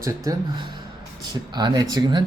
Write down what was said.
어쨌든 집 안에 지금 현재.